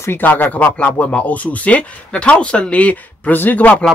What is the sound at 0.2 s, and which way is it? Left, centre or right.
Speech, left.